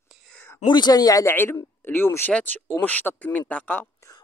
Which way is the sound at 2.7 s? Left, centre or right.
Left.